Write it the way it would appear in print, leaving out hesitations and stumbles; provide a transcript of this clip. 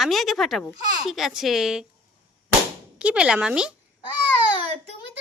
আমি আগে ফাটাবো? হ্যাঁ। ঠিক আছে। কি পেলাম আমি? ও, তুমি তো।